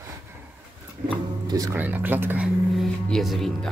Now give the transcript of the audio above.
Tu jest kolejna klatka i jest winda.